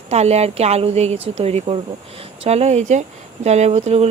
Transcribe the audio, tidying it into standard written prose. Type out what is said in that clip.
তাহলে আর কি আলু দিয়ে কিছু তৈরি করব। চলো এই যে জলের বোতলগুলো।